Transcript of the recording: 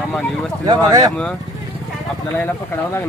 मानवी वस्ती आल्यामुळं आपल्याला याला पकडावं लागणार.